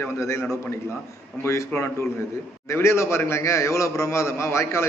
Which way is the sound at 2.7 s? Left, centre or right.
Left.